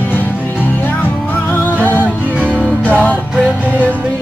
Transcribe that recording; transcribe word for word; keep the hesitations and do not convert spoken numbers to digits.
Me. Oh, you got a friend in me.